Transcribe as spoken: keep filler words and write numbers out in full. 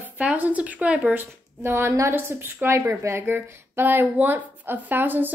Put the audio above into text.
A thousand subscribers. No, I'm not a subscriber beggar, but I want a thousand.